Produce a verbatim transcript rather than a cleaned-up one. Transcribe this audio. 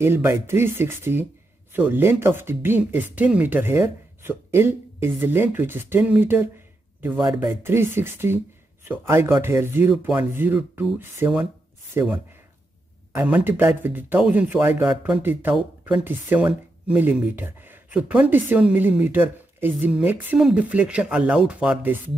L by three sixty. So length of the beam is ten meter here. So L is the length, which is ten meter, divided by three sixty. So I got here zero point zero two seven seven. I multiplied with the thousand, so I got twenty-seven millimeter. So twenty-seven millimeter is the maximum deflection allowed for this.